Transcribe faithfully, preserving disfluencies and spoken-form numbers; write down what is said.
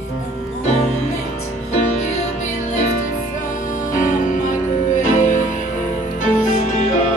In a moment, we'll be lifted from our grave.